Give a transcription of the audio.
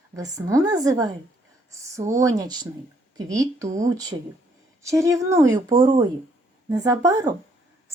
Весну називають сонячною, квітучою, чарівною порою. Незабаром.